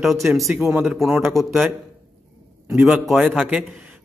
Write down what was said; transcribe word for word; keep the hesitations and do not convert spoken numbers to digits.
হচ্ছে এমসিকিউ আমাদের পনেরোটা করতে হয়, বিভাগ কয়ে থাকে।